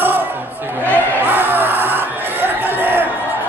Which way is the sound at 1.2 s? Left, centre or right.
Right.